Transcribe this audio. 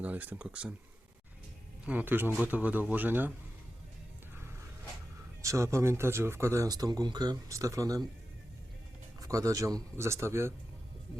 Dalej z tym koksem. No tu już mam gotowe do włożenia. Trzeba pamiętać, żeby wkładając tą gumkę z teflonem, wkładać ją w zestawie.